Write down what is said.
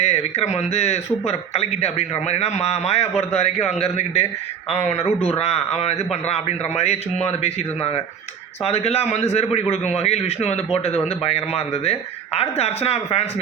விக்ரம் வந்து சூப்பர் கலக்கிட்டு அப்படின்ற மாதிரி. ஏன்னா மாயா பொறுத்த வரைக்கும் அங்கே இருந்துக்கிட்டு அவன் உன்னை ரூட் விட்றான், அவன் இது பண்ணுறான் அப்படின்ற மாதிரியே சும்மா வந்து பேசிகிட்டு இருந்தாங்க. ஸோ அதுக்கெல்லாம் வந்து செருப்படி கொடுக்கும் வகையில் விஷ்ணு வந்து போட்டது வந்து பயங்கரமாக இருந்தது. அடுத்து அர்ச்சனா ஃபேன்ஸ்.